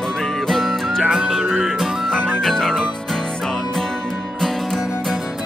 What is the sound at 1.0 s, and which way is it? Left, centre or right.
Music, centre.